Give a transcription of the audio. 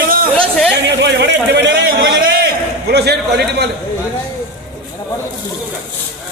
बोलो सेठ, क्वालिटी माल.